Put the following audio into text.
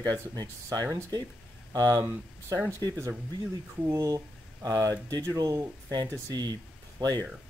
Guys that makes Syrinscape. Syrinscape is a really cool digital fantasy player.